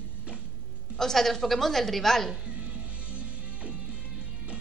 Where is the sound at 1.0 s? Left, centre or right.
Centre.